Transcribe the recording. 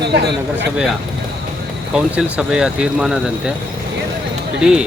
ನಗರಸಭೆಯ ಕೌನ್ಸಿಲ್ ಸಭೆಯ ತೀರ್ಮಾನದಂತೆ ಇಡೀ.